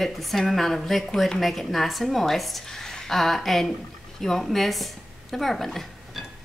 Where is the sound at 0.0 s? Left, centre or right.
Centre.